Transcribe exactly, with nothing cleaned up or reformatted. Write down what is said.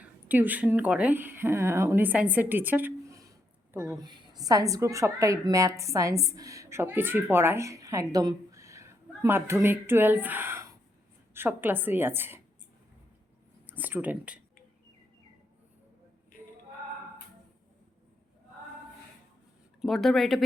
Tuition করে, উনি সায়েন্সের টিচার। তো সায়েন্স গ্রুপ সবটাই, ম্যাথ, সায়েন্স সব কিছুই পড়ায়, একদম মাধ্যমিক, টুয়েলভ সব ক্লাসেই আছে স্টুডেন্ট। বর্দার বাড়িটা।